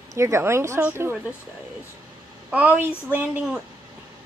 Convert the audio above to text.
You're going, Salty? I'm not sure where this guy is. Oh, he's landing.